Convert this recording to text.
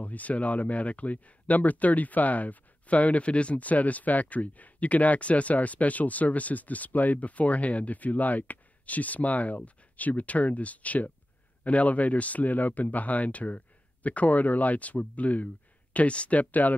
He said automatically. Number 35. Phone if it isn't satisfactory. You can access our special services display beforehand if you like. She smiled. She returned his chip. An elevator slid open behind her. The corridor lights were blue. Case stepped out of